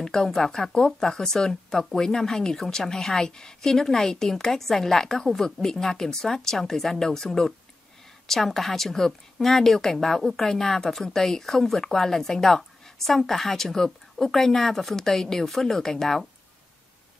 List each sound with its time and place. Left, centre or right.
0.0 s speech: centre